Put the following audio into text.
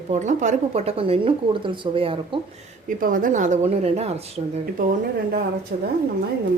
போடலாம். பருப்பு போட்டால் கொஞ்சம் இன்னும் கூடுதல் சுவையாக இருக்கும். இப்போ வந்து நான் அதை ஒன்று ரெண்டாக அரைச்சிட்டு வந்தேன். இப்போ ஒன்று ரெண்டாக அரைச்சதை நம்ம இந்த